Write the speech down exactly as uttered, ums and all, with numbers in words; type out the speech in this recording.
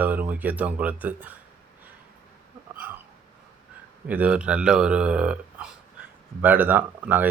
ஒரு முக்கியத்துவம் கொடுத்து இது ஒரு நல்ல ஒரு பேர்டு தான். நாங்கள்.